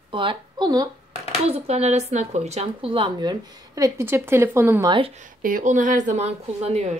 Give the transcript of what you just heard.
var. Onu bozukların arasına koyacağım. Kullanmıyorum. Evet, bir cep telefonum var. Onu her zaman kullanıyorum.